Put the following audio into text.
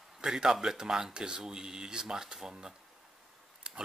Per i tablet ma anche sugli smartphone.